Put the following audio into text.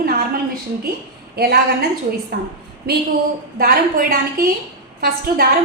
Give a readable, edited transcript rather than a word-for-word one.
Normal మిషన్కి ఎలాగన్నది చూపిస్తాను. మీకు దారం పోయడానికి ఫస్ట్ దారం.